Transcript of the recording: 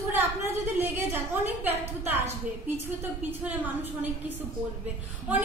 ধরে আপনারা যদি লেগে যান অনেক ব্যর্থতা আসবে, পিছনে মানুষ অনেক কিছু বলবে।